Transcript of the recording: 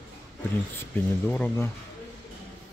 В принципе, недорого.